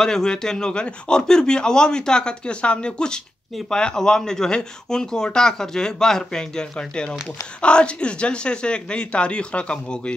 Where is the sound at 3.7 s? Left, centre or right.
Centre.